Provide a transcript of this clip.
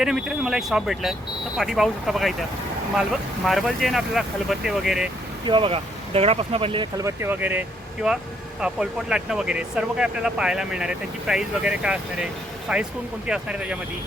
ते मित्रांनो, मला एक शॉप भेटलं आहे, तर पाठी पाहू शकता. बघा, इथं मार्बलचे ना आपल्याला खलबत्ते वगैरे किंवा बघा दगडापासून बनलेले खलबत्ते वगैरे किंवा पोलपोट लाटणं वगैरे सर्व काही आपल्याला पाहायला मिळणार आहे. त्यांची प्राईस वगैरे काय असणार आहे, साईज कोणकोणती असणार आहे त्याच्यामध्ये.